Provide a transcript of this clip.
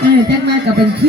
จักหน่อยก็เป็นคิ